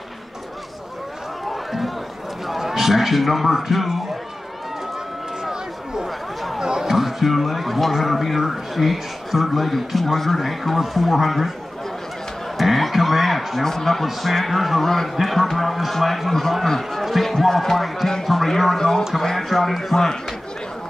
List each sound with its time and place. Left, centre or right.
1.5 s run: centre
2.6 s a man's voice: centre
5.4 s run: centre
6.0 s chatter: centre
6.6 s a sound: centre
6.9 s speech: centre
12.5 s a sound: centre
13.6 s speech: centre
14.0 s speech: centre
14.8 s a man's voice: centre
17.0 s a sound: centre
17.5 s speech: centre